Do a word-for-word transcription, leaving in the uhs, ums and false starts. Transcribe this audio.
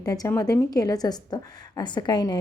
त्याच्यामध्ये मी केलंच असतं, असं काही नाही.